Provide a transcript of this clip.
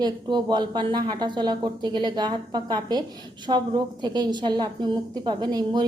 একটুও বল পান না, হাঁটাচলা করতে গেলে গা হাত পা কাঁপে, সব রোগ থেকে ইনশাল্লাহ আপনি মুক্তি পাবেন এই।